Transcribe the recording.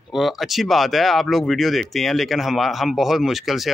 अच्छी बात है, आप लोग वीडियो देखते हैं, लेकिन हम बहुत मुश्किल से।